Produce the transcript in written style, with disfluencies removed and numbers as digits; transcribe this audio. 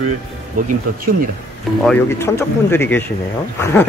먹이면서 키웁니다. 아, 여기 천적분들이 계시네요.